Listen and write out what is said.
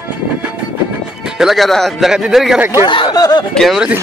یلا کنا دغه دې درې کنه کیمره.